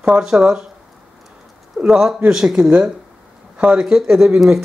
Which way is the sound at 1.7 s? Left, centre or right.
Centre.